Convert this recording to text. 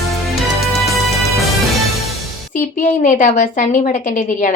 CPI നേതാവ് സണ്ണി വടക്കന്റെ നിര്യാണത്തിൽ.